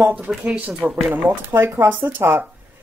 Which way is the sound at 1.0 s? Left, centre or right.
Right.